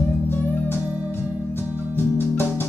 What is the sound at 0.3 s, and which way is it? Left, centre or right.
Music, left.